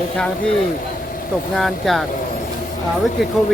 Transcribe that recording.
ช้างที่ตกงานจาก วิกฤตโควิด